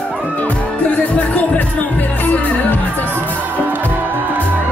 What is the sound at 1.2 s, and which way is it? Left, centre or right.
Music, left.